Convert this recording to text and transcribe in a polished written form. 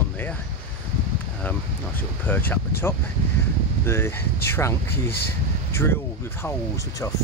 On there, nice little perch up the top. The trunk is drilled with holes which I've